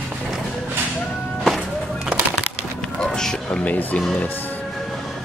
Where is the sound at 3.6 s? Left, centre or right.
Left.